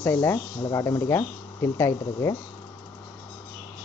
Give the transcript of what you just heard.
சைடில் உங்களுக்கு ஆட்டோமேட்டிக்காக டில்ட் ஆகிட்டு இருக்குது.